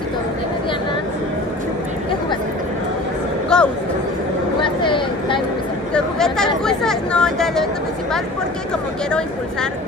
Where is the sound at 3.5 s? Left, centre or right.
Centre.